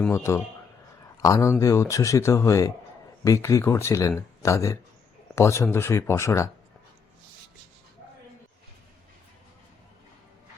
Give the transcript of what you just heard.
মতো আনন্দে উচ্ছ্বসিত হয়ে বিক্রি করছিলেন তাদের পছন্দসই পসরা।